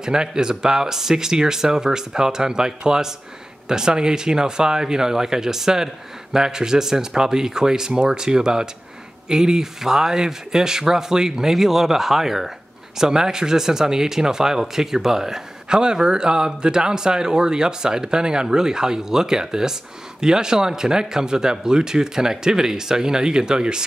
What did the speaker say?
Connect is about 60 or so versus the Peloton Bike Plus. The Sunny 1805, you know, like I just said, max resistance probably equates more to about 85-ish roughly, maybe a little bit higher. So max resistance on the 1805 will kick your butt. However, the downside or the upside, depending on really how you look at this, the Echelon Connect comes with that Bluetooth connectivity. So, you know, you can throw your